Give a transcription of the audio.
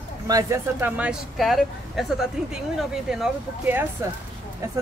Mas essa tá mais cara, essa tá R$ 31,99, porque essa